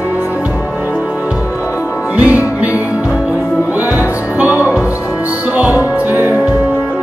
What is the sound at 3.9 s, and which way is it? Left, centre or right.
Music, right.